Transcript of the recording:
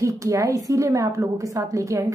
ठीक किया है, इसीलिए मैं आप लोगों के साथ लेके आई हूँ।